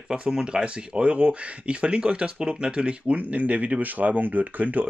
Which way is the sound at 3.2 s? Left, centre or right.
Right.